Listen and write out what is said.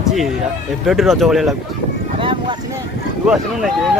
ଏବେଠୁ ରଜ ଭଳିଆ ଲାଗୁଛି। ତୁ ଆସିନୁ ନାଇଁ?